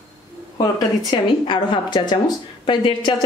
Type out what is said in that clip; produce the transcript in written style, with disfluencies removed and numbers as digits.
হলুদটা দিচ্ছি আমি আরও হাফ চা চামচ, প্রায় 1.5 চা।